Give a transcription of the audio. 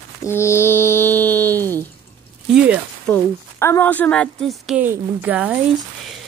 Yay. Yeah, fool. I'm awesome at this game, guys.